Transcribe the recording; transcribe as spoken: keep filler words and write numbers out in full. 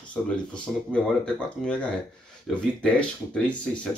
Processador, ele funciona com memória até quatro mil megahertz. Eu vi teste com três mil e seiscentos.